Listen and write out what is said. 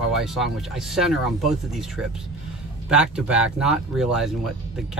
My wife's on, which I sent her on both of these trips, back to back, not realizing what the